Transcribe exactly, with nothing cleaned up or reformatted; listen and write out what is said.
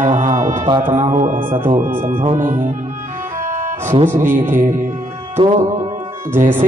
वहाँ उत्पात ना हो, ऐसा तो संभव नहीं है। सोच लिए थे। तो जैसे।